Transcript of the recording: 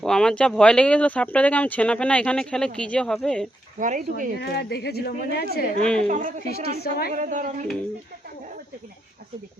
ও আমার যা ভয় লেগে গেছিলো সাপটা দেখে, আমি ছেনা ফেনা এখানে খেলে কী যে হবে। ঘরেই ঢুকে যেত। দেখেছিল মনে আছে? হুম। ফিস্টির সময়। হুম।